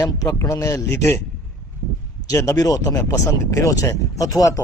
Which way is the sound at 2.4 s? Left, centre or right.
Left.